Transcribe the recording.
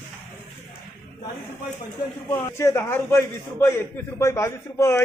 40 रुपये, 85 रुपये, 110 रुपये, 20 रुपये, 21 रुपये, 22 रुपये.